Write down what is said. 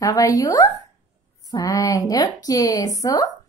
How are you? Fine. Okay. So,